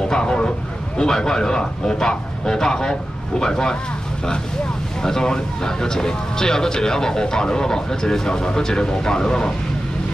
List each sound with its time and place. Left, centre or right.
0.1 s vehicle: left
0.9 s speech: centre
5.0 s speech: centre